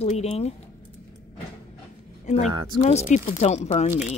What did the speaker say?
Bleeding. And like most people don't burn these.